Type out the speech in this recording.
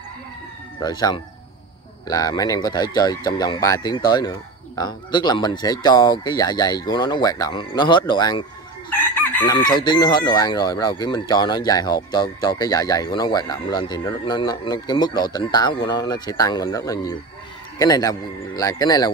Rồi xong là mấy anh em có thể chơi trong vòng 3 tiếng tới nữa. Đó, tức là mình sẽ cho cái dạ dày của nó hoạt động, nó hết đồ ăn 5-6 tiếng nó hết đồ ăn rồi, bắt đầu cái mình cho nó vài hột cho cái dạ dày của nó hoạt động lên thì nó cái mức độ tỉnh táo của nó sẽ tăng lên rất là nhiều. Cái này là.